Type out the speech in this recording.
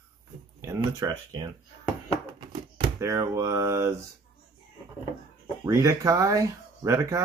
In the trash can. There was Redakai.